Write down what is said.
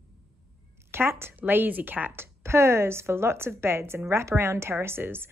Cat, lazy cat, purrs for lots of beds and wraparound terraces.